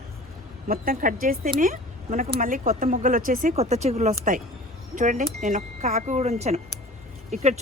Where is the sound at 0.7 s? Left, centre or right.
Right.